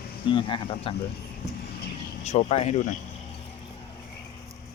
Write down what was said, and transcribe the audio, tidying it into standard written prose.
นี่ไงอาหารตามสั่งเลย โชว์ป้ายให้ดูหน่อย